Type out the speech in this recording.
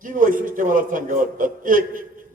तीन वैशिष्ट्य मला सांगा वाटतात. एक.